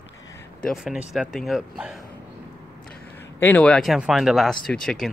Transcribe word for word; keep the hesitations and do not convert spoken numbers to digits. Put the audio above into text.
They'll finish that thing up. Anyway, I can't find the last two chickens.